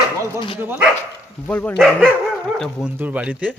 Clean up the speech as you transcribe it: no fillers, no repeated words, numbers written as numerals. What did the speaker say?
বল বল, মুখে বল। বল বল। একটা বন্ধুর বাড়িতে।